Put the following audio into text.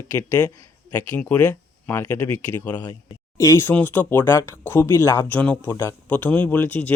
কেটে প্যাকিং করে মার্কেটে বিক্রি করা হয়। এই সমস্ত প্রোডাক্ট খুবই লাভজনক প্রোডাক্ট। প্রথমেই বলেছি যে।